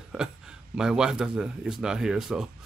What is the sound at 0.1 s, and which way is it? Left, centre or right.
Speech, centre.